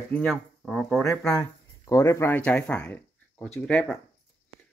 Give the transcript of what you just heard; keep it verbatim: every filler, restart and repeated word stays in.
Như nhau. Đó, có left right, có left right trái phải, có chữ left ạ.